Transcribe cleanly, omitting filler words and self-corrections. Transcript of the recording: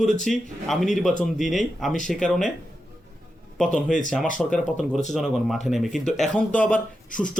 করেছি, আমি নির্বাচন দিই নেই, আমি সে কারণে পতন হয়েছে, আমার সরকারের পতন করেছে জনগণ মাঠে নেমে। কিন্তু এখন তো আবার সুষ্ঠু।